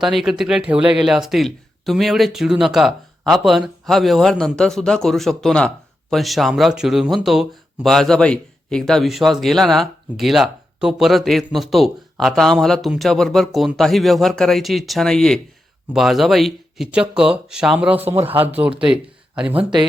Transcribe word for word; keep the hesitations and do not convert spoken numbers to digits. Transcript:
इकडे तिकडे ठेवल्या गेल्या असतील. तुम्ही एवढे चिडू नका, आपण हा व्यवहार नंतर सुद्धा करू शकतो ना. पण शामराव चिडून म्हणतो, बाळजाबाई, एकदा विश्वास गेला ना गेला, तो परत येत नसतो. आता आम्हाला तुमच्याबरोबर कोणताही व्यवहार करायची इच्छा नाहीये. बाळजाबाई ही चक्क शामराव समोर हात जोडते आणि म्हणते.